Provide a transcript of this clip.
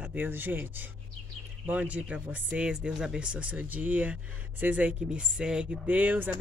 A Deus, gente. Bom dia pra vocês, Deus abençoe seu dia. Vocês aí que me seguem, Deus abençoe.